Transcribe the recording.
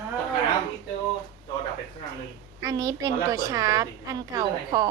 ตกน้ำ จอดับไปข้างหนึ่ง อันนี้เป็นตัวชาร์จอันเก่าของ